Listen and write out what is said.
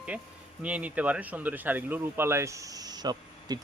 নিয়ে নিতে পারেন সুন্দর শাড়িগুলো। রূপালয় সব।